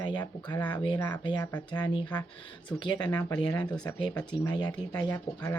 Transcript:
Disāya puggalā averā abyāpajjhā anīghā sukhī attānaṃ pariharantu. Sabbe pacchimāya disāya puggalā